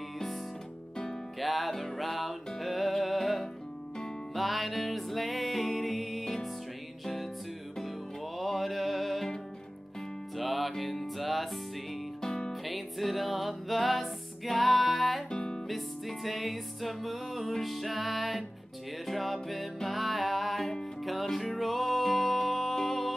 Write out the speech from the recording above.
Gather round her, miner's lady, stranger to blue water, dark and dusty, painted on the sky, misty taste of moonshine, teardrop in my eye, country road.